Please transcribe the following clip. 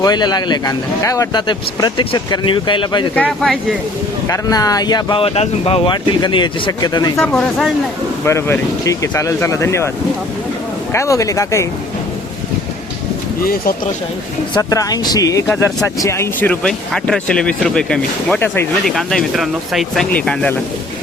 व्हायला लागलाय कांदा. काय वाटतं आता, प्रत्येक शेतकऱ्यांनी विकायला पाहिजे काय थोडं? पाहिजे. कारण या भावात अजून भाव वाढतील का नाही याची शक्यता नाही. पुढचा भरोसाच नाही. बरोबर आहे. ठीक आहे, चालेल, चला, धन्यवाद. काय बघले काका हे? हे 1780. 1780, 1780 रुपये, 1800ला 20 रुपये कमी. मोठ्या साईजमध्ये कांदा आहे मित्रांनो, साईज चांगली आहे कांद्याला.